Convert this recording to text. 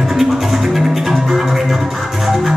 (no speech)